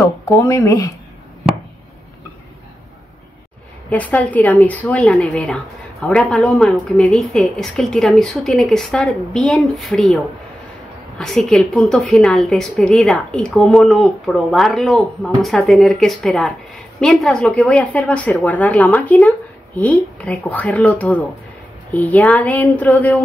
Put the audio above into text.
Cómeme. Ya está el tiramisú en la nevera. Ahora Paloma lo que me dice es que el tiramisú tiene que estar bien frío. Así que el punto final, despedida y cómo no probarlo, vamos a tener que esperar. Mientras, lo que voy a hacer va a ser guardar la máquina y recogerlo todo. Y ya dentro de un